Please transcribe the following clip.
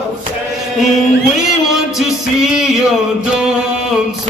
We want to see your dome.